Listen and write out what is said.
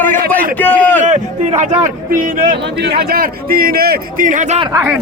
3000, 3, 3000, 3, 3000 আহেন।